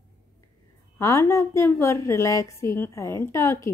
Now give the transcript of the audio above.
All of them were relaxing and talking.